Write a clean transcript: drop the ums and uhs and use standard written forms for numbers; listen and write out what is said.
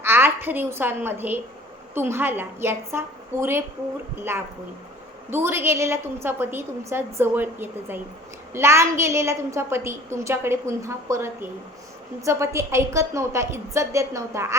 8 दिवसांमध्ये तुम्हाला याचा पुरेपूर लाभ होईल. दूर गेलेला तुमचा पती तुमच्या जवळ येत जाईल. लांब गेलेला तुमचा पती तुमच्याकडे पुन्हा परत येईल. तुमचा पती ऐकत नव्हता, इज्जत देत नव्हता.